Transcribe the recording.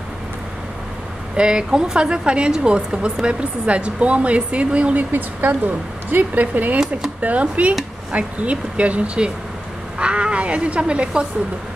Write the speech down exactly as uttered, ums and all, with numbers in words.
É, como fazer farinha de rosca? Você vai precisar de pão amanhecido e um liquidificador. De preferência que tampe aqui, porque a gente... Ai, a gente já melecou tudo.